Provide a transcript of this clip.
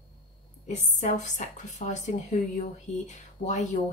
Is self-sacrificing who you're here, why you're